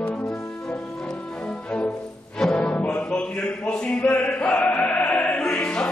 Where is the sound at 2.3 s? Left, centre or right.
Centre.